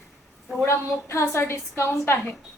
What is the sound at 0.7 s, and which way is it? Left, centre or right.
A woman's voice, left.